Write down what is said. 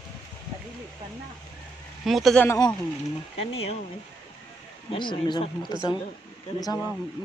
Adili pa na. Muta dyan na oh. Kani oh. Kani Muta dyan. Muta dyan.